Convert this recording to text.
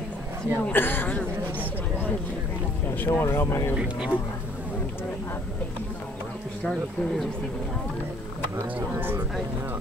I wonder how many of them there are. They're starting to fill in.